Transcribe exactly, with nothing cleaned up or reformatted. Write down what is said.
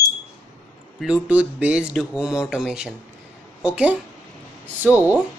Bluetooth based home automation. Okay, so.